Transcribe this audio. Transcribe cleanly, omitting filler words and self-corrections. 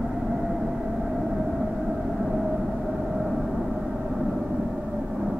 (no speech)